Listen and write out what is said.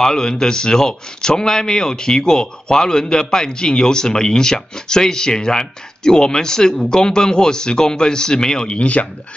轮的时候，从来没有提过滑轮的半径有什么影响，所以显然我们是5公分或10公分是没有影响的。